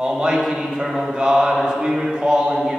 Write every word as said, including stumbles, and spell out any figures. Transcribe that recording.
Almighty and eternal God, as we recall and give